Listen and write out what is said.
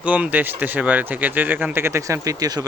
দেশ দেশের বাইরে থেকে যে যেখান থেকে দেখছেন প্রীতি।